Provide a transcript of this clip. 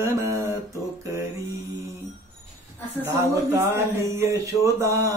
तो करी. असं समोर दिसतं. धावताली यशोदा.